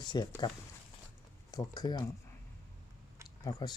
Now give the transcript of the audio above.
เสียบกับ ตัวเครื่อง แล้วก็